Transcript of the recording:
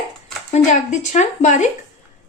म्हणजे अगदी छान बारीक.